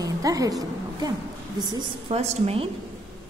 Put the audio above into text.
ಅಂತ ಹೇಳ್ತೀವಿ. Okay, this is first main.